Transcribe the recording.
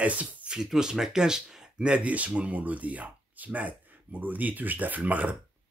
في تونس ما كانش نادي اسمه المولوديه. سمعت؟ مولوديه وجده في المغرب.